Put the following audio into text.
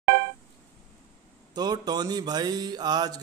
तो टोनी भाई आज।